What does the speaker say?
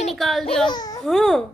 निकाल दिया। हाँ।